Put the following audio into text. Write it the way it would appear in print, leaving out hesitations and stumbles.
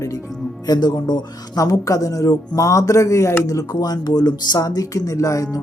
ഇരിക്കുന്നു. എന്തുകൊണ്ടോ നമുക്കതിനൊരു മാതൃകയായി നിൽക്കുവാൻ പോലും സാധിക്കുന്നില്ല.